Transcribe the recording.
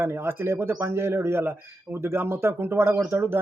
కానీ ఆస్తి లేకపోతే పని చేయలేడు. ఇలా మొత్తం కుంటుపడ కొడతాడు.